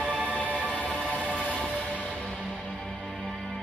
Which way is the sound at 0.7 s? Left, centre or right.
Left.